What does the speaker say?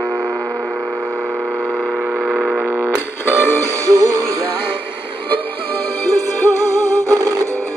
So loud.